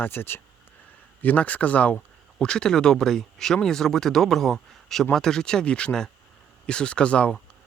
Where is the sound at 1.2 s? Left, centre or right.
Left.